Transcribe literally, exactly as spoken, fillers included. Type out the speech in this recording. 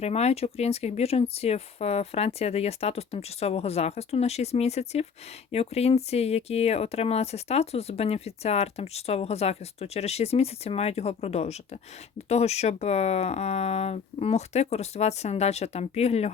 Приймаючи українських біженців, е, Франція дає статус тимчасового захисту на шість місяців, і українці, які отримали цей статус, бенефіціар тимчасового захисту, через шість місяців мають його продовжити, для того, щоб е, е, могти користуватися надальше там.